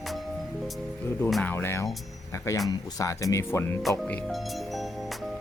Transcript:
ฤดูหนาวแล้ว แต่ก็ยังอุตส่าห์จะมีฝนตกอีก